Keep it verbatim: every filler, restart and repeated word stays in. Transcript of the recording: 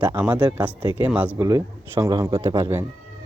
তা আমাদের কাছ থেকে মাছগুলো সংগ্রহণ করতে পারবেন।